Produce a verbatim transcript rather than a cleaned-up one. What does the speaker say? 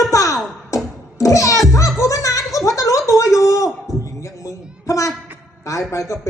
รือเปล่า ที่แอบชอบกูมานานกูพอจะรู้ตัวอยู่ ผู้หญิงอย่างมึง ทำไม ตายไปก็